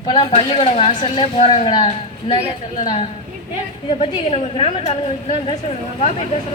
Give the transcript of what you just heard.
இப்போல்லாம் பள்ளிக்கூடம் வாசல்லே போகிறாங்கடா, என்னன்னே தெரியலடா. இதை பற்றி நம்ம கிராமத்து ஆளுங்கள்ட்ட தான் பேச வேணும். வா போய் பேசலாம்.